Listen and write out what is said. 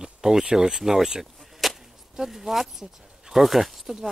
Получилось на осень? 120. Сколько? 120.